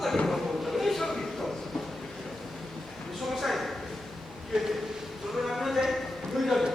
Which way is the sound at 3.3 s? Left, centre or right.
Centre.